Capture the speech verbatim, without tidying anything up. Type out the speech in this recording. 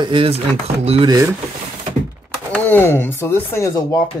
Is included. Boom. So this thing is a whopping